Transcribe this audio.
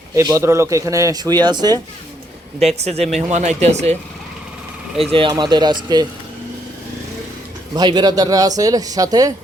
এই ভদ্রলোক এখানে শুয়ে আছে, দেখছে যে মেহমান আইতে আছে। এই যে আমাদের আজকে ভাই বেরাদাররা আছে সাথে।